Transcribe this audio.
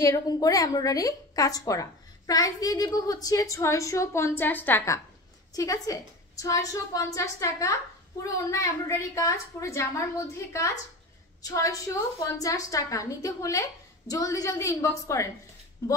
এরকম করে এমব্রয়ডারি কাজ করা। প্রাইস দিয়ে দিব হচ্ছে 650 টাকা, ঠিক আছে? 650 টাকা। পুরো ওড়না এমব্রয়ডারি কাজ, পুরো জামার মধ্যে কাজ, 650 টাকা। নিতে হলে জলদি জলদি ইনবক্স করেন।